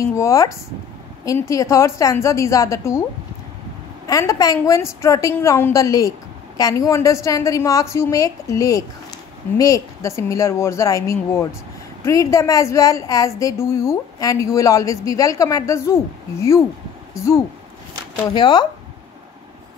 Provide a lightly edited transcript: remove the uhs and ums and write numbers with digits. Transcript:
Words in the third stanza, these are the two. And the penguin strutting round the lake. Can you understand the remarks you make? Lake, make, the similar words, the rhyming words. Treat them as well as they do you, and you will always be welcome at the zoo. You, zoo. So here.